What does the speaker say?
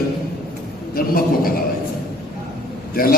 तर मकोका लावायचा त्याला.